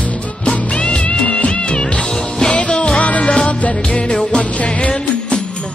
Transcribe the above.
Gave her all the love that anyone can.